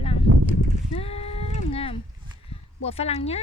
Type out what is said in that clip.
รั่ง งามงาม บวบฝรั่ง